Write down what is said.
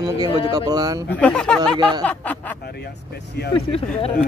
Mungkin baju kapelan keluarga. Hari yang spesial gitu.